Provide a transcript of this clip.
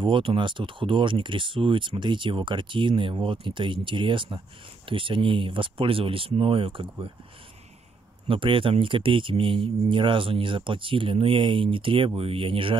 Вот у нас тут художник рисует, смотрите его картины, вот, это интересно. То есть они воспользовались мною, как бы, но при этом ни копейки мне ни разу не заплатили. Но я и не требую, я не.